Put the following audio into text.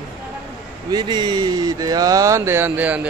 Widih, Dean, Dean, Dean, Dean.